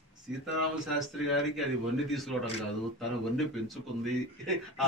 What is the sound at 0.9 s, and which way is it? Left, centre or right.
Speech, centre.